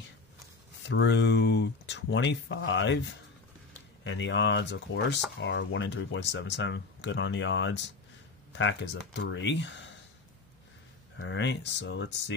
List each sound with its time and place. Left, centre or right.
0.8 s speech: left
11.1 s speech: left